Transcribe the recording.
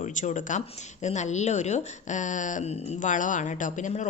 ഒഴിച്ചു കൊടുക്കാം. ഇത് നല്ലൊരു വളമാണ് കേട്ടോ. പിന്നെ നമ്മൾ.